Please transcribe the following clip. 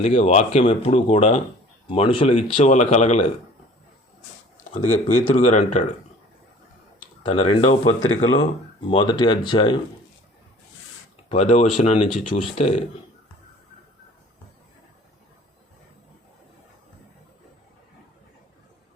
అందుకే వాక్యం ఎప్పుడూ కూడా మనుషుల ఇచ్చ వల్ల కలగలేదు. అందుకే పేతురు గారు అంటాడు తన రెండవ పత్రికలో మొదటి అధ్యాయం 10వ వచనం నుంచి చూస్తే,